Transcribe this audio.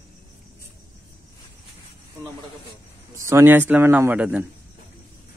সোনিয়া ইসলামের নাম্বারটা দেন।